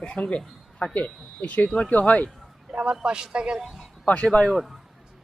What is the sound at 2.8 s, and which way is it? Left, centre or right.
Speech, right.